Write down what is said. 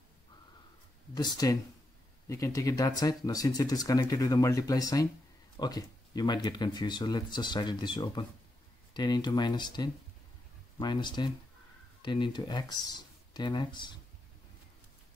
This 10, you can take it that side. Now since it is connected with the multiply sign, okay, you might get confused, so let's just write it this way. Open 10 into minus 10, minus 10, 10 into x, 10x.